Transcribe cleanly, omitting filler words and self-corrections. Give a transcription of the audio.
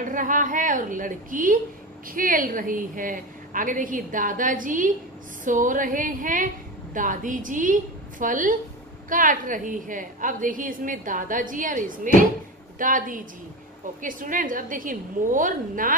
रहा है और लड़की खेल रही है। आगे देखिए, दादाजी सो रहे हैं, दादी जी फल काट रही है। अब देखिए इसमें दादाजी और इसमें दादी जी। ओके स्टूडेंट्स, अब देखिए मोर ना।